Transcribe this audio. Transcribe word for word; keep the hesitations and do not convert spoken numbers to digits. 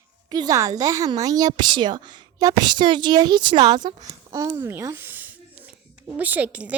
Güzel de hemen yapışıyor. Yapıştırıcıya hiç lazım olmuyor. Bu şekilde.